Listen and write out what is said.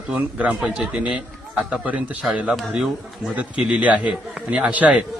ग्रामपंचायतीने आतापर्यंत शाळेला भरीव मदत केलेली आहे आणि आशा आहे.